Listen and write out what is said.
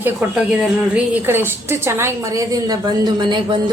ಕೊಟ್ಟೋಗಿದ್ದಾರೆ ನೋಡ್ರಿ. ಈ ಕಡೆ ಎಷ್ಟು ಚೆನ್ನಾಗಿ ಮರ್ಯಾದೆಯಿಂದ ಬಂದು ಮನೆಗೆ ಬಂದು.